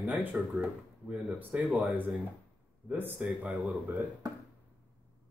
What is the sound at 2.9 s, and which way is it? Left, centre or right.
Speech, right.